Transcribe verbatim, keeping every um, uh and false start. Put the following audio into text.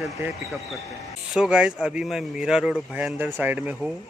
चलते हैं, पिकअप करते हैं। सो गाइस, अभी मैं मीरा रोड भयंदर साइड में हूँ।